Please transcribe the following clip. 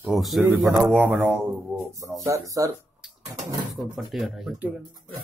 ओ सिर भी फटा हुआ, बनाओ वो बनाओ। सर उसको पट्टी हटाइए।